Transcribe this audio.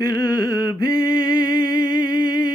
फिर भी।